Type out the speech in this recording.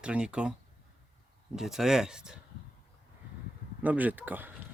Elektroniką, gdzie co jest. No brzydko.